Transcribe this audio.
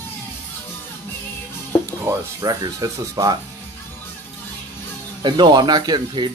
Oh, this Sprecher's hits the spot. And no, I'm not getting paid.